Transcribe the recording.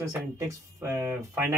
And takes finite.